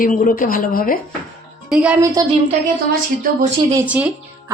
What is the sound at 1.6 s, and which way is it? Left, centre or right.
Speech, centre.